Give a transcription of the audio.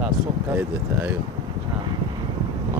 بتاع السكر. إيه ده؟ أيوه. آه.